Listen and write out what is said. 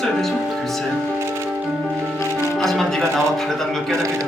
되죠? 글쎄. 하지만 네가 나와 다르다는 걸 깨닫게 된.